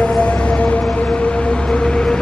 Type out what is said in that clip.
(no speech)